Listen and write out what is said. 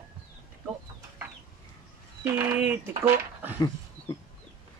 Tiko. Tiko.